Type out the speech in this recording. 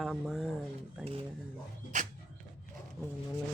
Aman. Ayan. Oh,